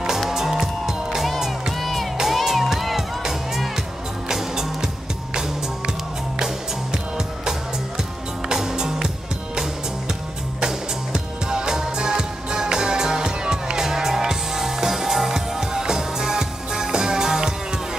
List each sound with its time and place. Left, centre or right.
0.3 s music: centre
1.7 s music: centre
6.4 s music: centre
11.1 s music: centre